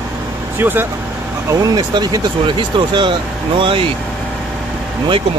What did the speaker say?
Sí, o sea, aún está vigente su registro, o sea, no hay como